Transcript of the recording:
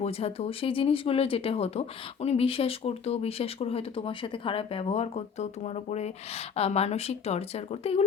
বোঝাতো, সেই জিনিসগুলো যেটা হতো, উনি বিশ্বাস করতো, বিশ্বাস করে হয়তো তোমার সাথে খারাপ ব্যবহার করতো, তোমার ওপরে মানসিক টর্চার করতো, এগুলো।